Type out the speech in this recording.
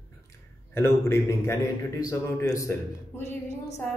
Hello, good evening. Can you introduce about yourself? Good evening, sir.